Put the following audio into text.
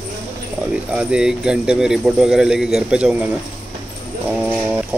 अभी आधे एक घंटे में रिपोर्ट वगैरह लेके घर पे जाऊंगा मैं। और।